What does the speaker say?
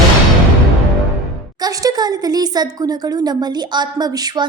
ಕಷ್ಟಕಾಲದಲ್ಲಿ ಸದ್ಗುಣಗಳು ನಮ್ಮಲ್ಲಿ ಆತ್ಮವಿಶ್ವಾಸ.